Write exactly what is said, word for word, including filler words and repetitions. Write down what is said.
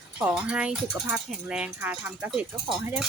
ขอให้สุขภาพแข็งแรงค่ะทำเกษตรก็ขอให้ได้